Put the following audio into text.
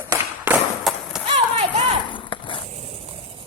Oh my god.